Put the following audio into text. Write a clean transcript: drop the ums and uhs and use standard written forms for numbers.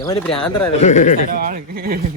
അവന് ഭ്രാന്തരാ.